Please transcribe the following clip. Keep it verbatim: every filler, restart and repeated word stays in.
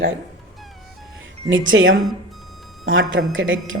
நிச்சயம் மாற்றம் கிடைக்கும்.